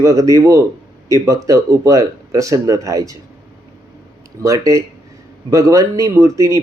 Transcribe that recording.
સેવક દેવો એ ભક્ત ઉપર પ્રસન્ન થાય છે. માટે ભગવાનની મૂર્તિની.